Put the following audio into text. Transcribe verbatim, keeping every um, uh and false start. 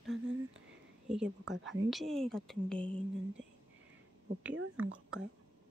일단은 이게 뭘까요? 반지 같은 게 있는데 뭐 끼우는 걸까요?